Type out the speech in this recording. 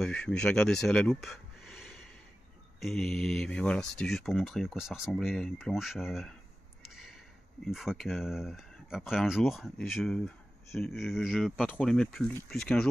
Pas vu, mais j'ai regardé ça à la loupe. Mais voilà, c'était juste pour montrer à quoi ça ressemblait une planche une fois que après un jour. Et je veux pas trop les mettre plus qu'un jour.